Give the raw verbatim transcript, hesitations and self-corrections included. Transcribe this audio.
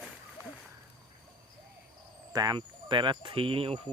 ตามแต่ละทีนี่โอ้โห